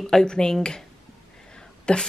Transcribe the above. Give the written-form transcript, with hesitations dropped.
Opening the